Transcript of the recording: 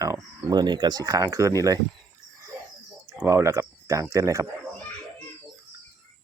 เอา มื้อนี้ก็สิค้างคืนนี่เลย เว้าแล้วก็กางเต็นท์เลยครับ